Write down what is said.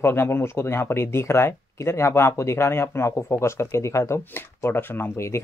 For example मुझको तो यहाँ पर ये दिख रहा है, क्लियर। यहाँ पर आपको दिख रहा है, यहाँ पर मैं आपको फोकस करके दिखाता हूँ, प्रोडक्शन नाम को ये दिख।